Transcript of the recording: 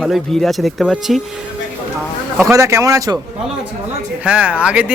ভালোই ভিড় আছে দেখতে পাচ্ছি। অক্ষয়দা কেমন আছো? ভালো আছি, ভালো আছি। হ্যাঁ, আগের দিন।